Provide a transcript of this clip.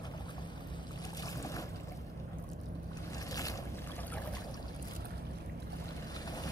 (no speech)